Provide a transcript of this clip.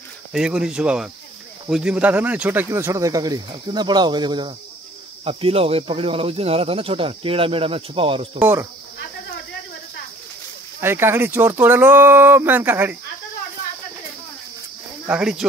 ये को नीचे छुपा हुआ है। उस दिन बताया था ना, छोटा कितना छोटा था काकड़ी, अब कितना बड़ा हो गया देखो जरा, अब पीला हो गया पकड़ी वाला। उस दिन हरा था ना छोटा, टेढ़ा मेढ़ा में छुपा हुआ दोस्तों। और अरे काकड़ी चोर तोड़े लो मैन, काकड़ी काकड़ी चोर।